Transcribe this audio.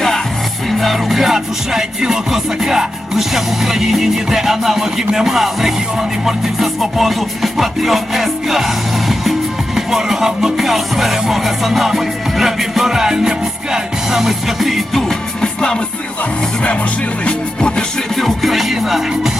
Сильна рука, душа і тіло козака. Лише в Україні ніде аналогів нема. Легіони борців за свободу, Патріот СК. Ворога в нокаут, перемога за нами. Рабів до раю не пускають, з нами святий дух, з нами сила. Рвемо жили, буде жити Україна.